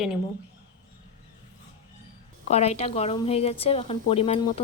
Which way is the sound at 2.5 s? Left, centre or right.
Left.